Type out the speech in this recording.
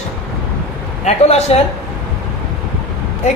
এখন আসেন।